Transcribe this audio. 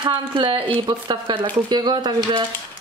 Hantle i podstawka dla Kukiego, także.